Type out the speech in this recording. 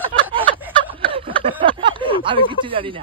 আমি কিচ্ছু জানি না।